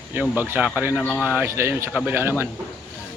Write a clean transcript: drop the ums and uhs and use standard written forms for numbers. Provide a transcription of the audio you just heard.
Yung bagsakan rin ng mga isda yun sa kabila naman.